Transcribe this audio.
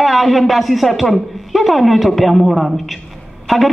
አጀንዳ ሲሰጡን የት አሉ የኢትዮጵያ ምሁራኖች? ሀገር?